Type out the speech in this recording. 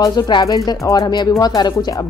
Also travelled और हमें अभी बहुत सारा कुछ।